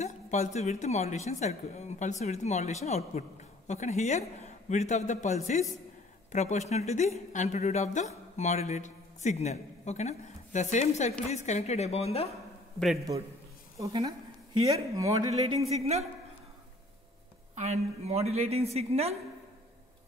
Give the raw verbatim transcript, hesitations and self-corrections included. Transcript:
Pulse width modulation circuit, pulse width modulation output. Okay, here width of the pulse is proportional to the amplitude of the modulated signal. Okay, the same circuit is connected above the breadboard. Okay, here modulating signal and modulating signal.